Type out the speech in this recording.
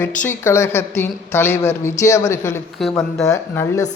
வெற்றி கழகத்தின் தலைவர் விஜய் அவர்களுக்கு வந்த நல்ல.